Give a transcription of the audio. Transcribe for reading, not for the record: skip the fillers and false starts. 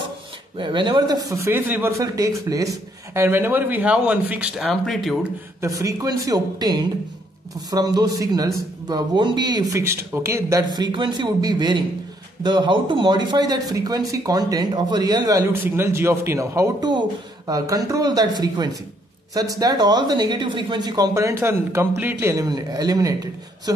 Whenever the phase reversal takes place and whenever we have one fixed amplitude, the frequency obtained from those signals won't be fixed. Okay, that frequency would be varying. The how to modify that frequency content of a real valued signal g of t now, how to control that frequency such that all the negative frequency components are completely eliminated. So